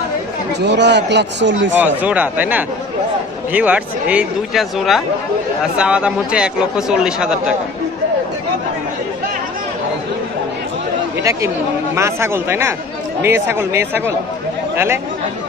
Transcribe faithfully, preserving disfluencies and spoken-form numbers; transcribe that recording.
জোড়া এক লাখ চল্লিশ। ও জোড়া, তাই না? ভিউয়ার্স, এই দুইটা জোড়া চাওয়া দাম হচ্ছে এক লক্ষ চল্লিশ হাজার টাকা। এটা কি মা ছাগল, তাই না? মেয়ে ছাগল, মেয়ে ছাগল তাহলে।